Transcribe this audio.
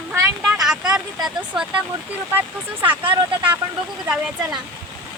ब्रह्मांडाक आकार दिता तो स्वतः मूर्ती रूपात कसो साकार होता तर आपण बघू जाऊया, चला.